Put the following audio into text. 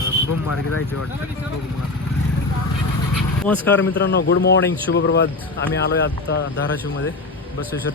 भूममार्गे जायचं वाटतं, बघू मग आता. नमस्कार मित्रांनो, गुड मॉर्निंग, शुभप्रभात. आम्ही आलोय आत्ता धाराशिवमध्ये बसवेश्वर.